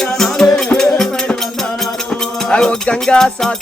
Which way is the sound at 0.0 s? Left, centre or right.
Centre.